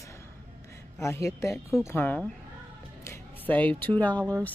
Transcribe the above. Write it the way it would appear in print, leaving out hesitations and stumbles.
I hit that coupon, saved $2.